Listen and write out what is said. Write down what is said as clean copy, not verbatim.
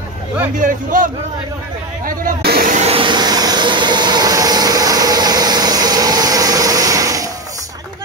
Shubham.